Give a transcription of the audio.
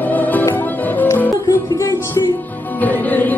Akıp geçti. Gönül.